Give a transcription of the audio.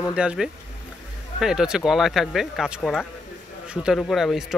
মধ্যে আসবে। হ্যাঁ, এটা হচ্ছে গলায় থাকবে কাজ করা সুতার উপর এবং।